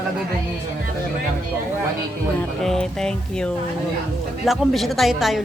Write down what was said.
Nakalagay doon yung sa metro ginagamit ko. 181 pa lang. Okay, thank you. Wala akong bisita tayo-tayo.